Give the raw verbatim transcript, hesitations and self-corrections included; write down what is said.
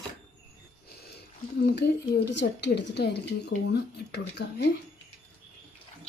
അപ്പോൾ നമുക്ക് ഈ ഒരു ചട്ടി എടുത്തിട്ട് അതിലേക്ക് ഈ കൂണ് ഇട്ട് കൊടുക്കാവേ.